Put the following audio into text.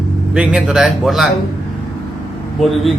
วิ่งเน้นตัวใดบนล่าง บนวิ่ง